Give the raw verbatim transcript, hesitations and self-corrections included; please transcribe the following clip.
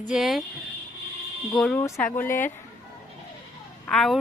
যে গরু ছাগলের আউর।